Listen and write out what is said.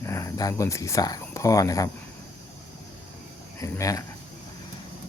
ด้านบนศีรษะหลวงพ่อนะครับ เห็นไหมฮะ